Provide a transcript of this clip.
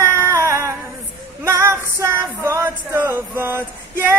מחשבות טובות.